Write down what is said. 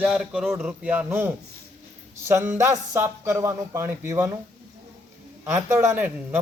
હજાર કરોડ રૂપિયાનું સંડાસ સાફ કરવાનું પાણી પીવાનું, આંતરડાને.